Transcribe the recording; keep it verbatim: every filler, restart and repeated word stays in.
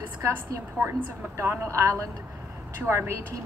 Discuss the importance of McDonald Island to our Métis.